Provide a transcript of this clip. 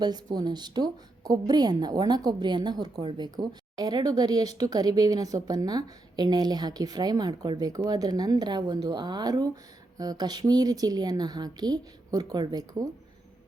ಸ್ಪೂನಷ್ಟು ಕೊಬ್ಬರಿಯನ್ನು, ಒಣ ಕೊಬ್ಬರಿಯನ್ನು ಹುರ್ಕೊಳ್ಬೇಕು. 2 ಗರಿಯಷ್ಟು ಕರಿಬೇವಿನ ಸೊಪ್ಪನ್ನು ಎಣ್ಣೆಯಲ್ಲಿ ಹಾಕಿ ಫ್ರೈ ಮಾಡ್ಕೊಳ್ಬೇಕು. ಅದರ ನಂತರ ಒಂದು 6 ಕಾಶ್ಮೀರಿ ಚಿಲ್ಲಿಯನ್ನು ಹಾಕಿ ಹುರ್ಕೊಳ್ಬೇಕು.